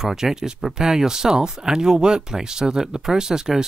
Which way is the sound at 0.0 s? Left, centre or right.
Centre.